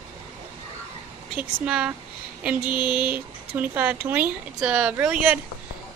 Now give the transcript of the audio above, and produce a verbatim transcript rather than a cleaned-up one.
Pixma M G twenty-five twenty. It's a really good.